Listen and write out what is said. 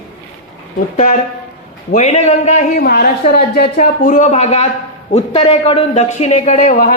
उत्तर, वैनगंगा ही महाराष्ट्र राज्याच्या पूर्व भागात उत्तरेकडून दक्षिणेकडे.